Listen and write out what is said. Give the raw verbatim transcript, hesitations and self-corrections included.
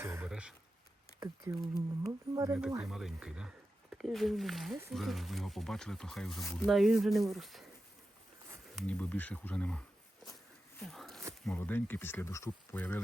Що береш? Тут воно Не такий маленький, да? Такий вже він не малесенький. Вже ви його побачили, то хай вже буде. Да, він вже не виросте. Ніби більших вже нема. Молоденький, після дощу появилися.